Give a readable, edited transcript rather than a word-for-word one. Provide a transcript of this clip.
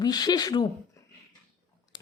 বিশেষ রূপ।